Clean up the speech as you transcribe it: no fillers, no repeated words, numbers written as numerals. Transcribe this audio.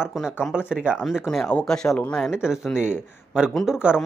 మార్కును కంపల్సరీగా అందుకునే అవకాశాలు ఉన్నాయని తెలుస్తుంది. మరి గుంటూరు కారం.